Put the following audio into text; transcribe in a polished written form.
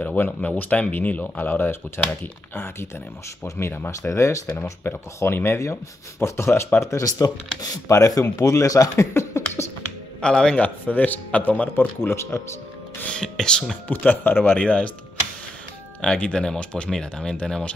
Pero bueno, me gusta en vinilo a la hora de escuchar aquí. Aquí tenemos, pues mira, más CDs, tenemos pero cojón y medio por todas partes. Esto parece un puzzle, ¿sabes? A la venga, CDs, a tomar por culo, ¿sabes? Es una puta barbaridad esto. Aquí tenemos, pues mira, también tenemos